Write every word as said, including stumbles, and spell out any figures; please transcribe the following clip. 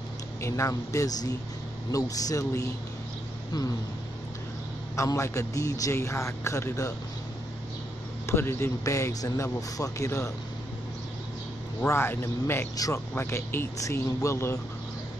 And I'm busy, no silly. Hmm. I'm like a D J, how I cut it up. Put it in bags and never fuck it up. Riding a Mack truck like an eighteen wheeler.